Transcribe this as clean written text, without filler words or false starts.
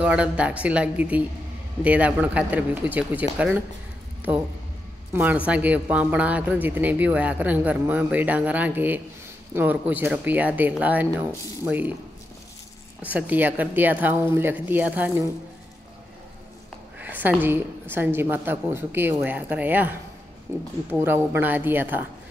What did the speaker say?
आड़ै धाक सी लाग गई थी, दे दा अपने खातर भी कुछ कुछ करण। तो माणसां के पाँ बनाया करें, जितने भी होया करें घर में भाई डांगरां के, और कुछ रुपया धेला न्यू भाई सतिया कर दिया था, ओम लिख दिया था न्यू। सांझी माता को सुके होया करे या, पूरा वो बना दिया था।